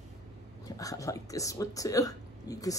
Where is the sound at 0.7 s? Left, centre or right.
Centre.